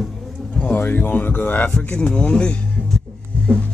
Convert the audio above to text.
Or are you going to go African only?